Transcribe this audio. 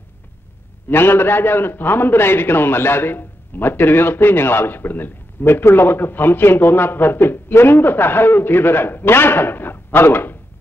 ഞങ്ങളുടെ രാജാവിന് സാമന്തനായിരിക്കണമെന്നല്ലാതെ മറ്റൊരു വ്യവസ്ഥയും ഞങ്ങൾ ആവശ്യപ്പെടുന്നില്ല. മറ്റുള്ളവർക്ക് സംശയം തോന്നാത്ത തരത്തിൽ എന്ത് സഹായവും ചെയ്തു തരാൻ ഞാൻ സന്നദ്ധനാണ്. അതുമതി.